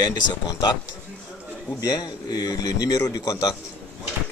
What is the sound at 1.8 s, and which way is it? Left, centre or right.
A man's voice, left.